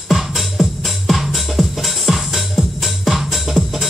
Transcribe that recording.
(no speech)